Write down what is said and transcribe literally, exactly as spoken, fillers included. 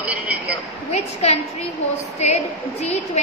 Which country hosted G twenty?